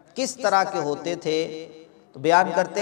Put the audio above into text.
किस तरह के होते थे, तो बयान करते।